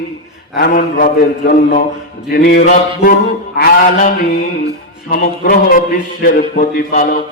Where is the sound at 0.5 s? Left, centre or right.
Left.